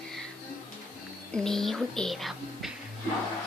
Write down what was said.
นี้คุณเอนะครับ